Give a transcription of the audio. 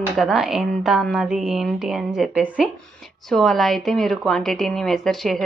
కదా ఎంత అన్నది ఏంటి అని చెప్పేసి. సో అలా అయితే మీరు క్వాంటిటీని మెజర్ చేసే.